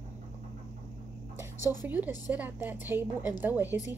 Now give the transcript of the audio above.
So for you to sit at that table and throw a hissy